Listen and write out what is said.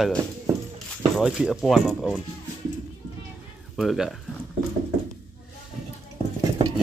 100%បងប្អូនមើល។